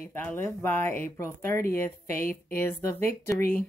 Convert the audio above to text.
I live by April 30th. Faith is the victory.